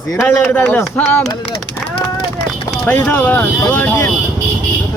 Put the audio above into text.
তাহলে তাহলে ভাই দাও।